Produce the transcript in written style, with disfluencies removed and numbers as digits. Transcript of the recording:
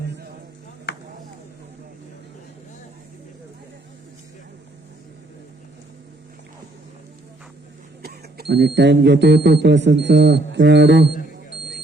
आणि टाइम घेतोय तो पळसणचा खेळाडू.